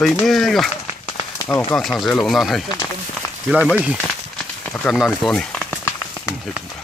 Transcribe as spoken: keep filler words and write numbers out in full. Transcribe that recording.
Bei mek a a rawn kang thlang zel loh nan hei tilai mai hi a kan na ni tawh a ni.